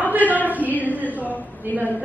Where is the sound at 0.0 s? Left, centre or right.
Right.